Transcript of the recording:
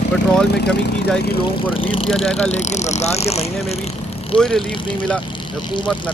Petrol में कमी की जाएगी, लोगों को रिलीफ दिया जाएगा, लेकिन रमज़ान के महीने में भी कोई रिलीफ नहीं मिला। हुकूमत।